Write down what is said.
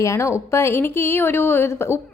ഉപ്പ് എനിക്ക് ഈ ഒരു ഉപ്പ്.